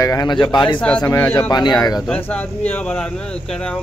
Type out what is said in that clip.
है ना, जब बारिश का समय है, जब पानी आएगा तो। ऐसा आदमी यहाँ भरा ना कह रहा।